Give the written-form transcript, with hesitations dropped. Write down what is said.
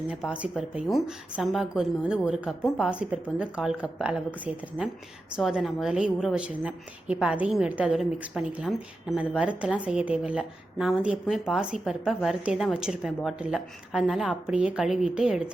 பாசிப்பருப்பையும் சம்பா கோதுமை வந்து 1 கப்பும் பாசிப்பருப்பு வந்து 1/4 கப் அளவுக்கு சேர்த்துருந்தேன். ஸோ அதை நான் முதலே ஊற வச்சுருந்தேன். இப்போ அதையும் எடுத்து அதோட மிக்ஸ் பண்ணிக்கலாம். நம்ம அதை வறுத்தெல்லாம் செய்ய தேவையில்லை. நான் வந்து எப்பவுமே பாசிப்பருப்பை வறுத்தே தான் வச்சுருப்பேன் பாட்டிலில். அதனால் அப்படியே கழுவிட்டு எடுத்து.